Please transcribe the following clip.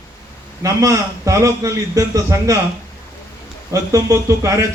ನಮ್ಮ ತಾಲೂಕಿನಲ್ಲಿ ಇದ್ದಂಥ ಸಂಘ 19 ಕಾರ್ಯ.